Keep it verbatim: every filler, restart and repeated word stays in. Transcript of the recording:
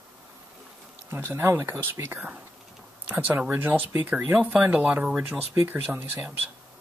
There's an Alnico speaker. That's an original speaker. You don't find a lot of original speakers on these amps.